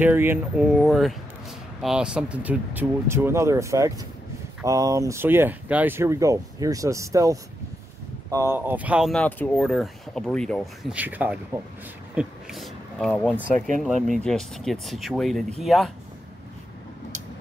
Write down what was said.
Or something to another effect. So yeah, guys, here we go. Here's a stealth of how not to order a burrito in Chicago. 1 second, let me just get situated here.